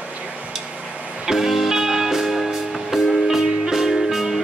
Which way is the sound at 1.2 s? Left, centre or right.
Centre.